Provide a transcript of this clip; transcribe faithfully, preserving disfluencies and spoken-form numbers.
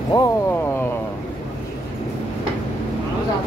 哦。